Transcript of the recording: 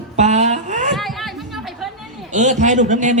ป๊าด อ้าย มันยกให้เพิ่นแน่นี่ เออ ถ่ายรูปนำแน่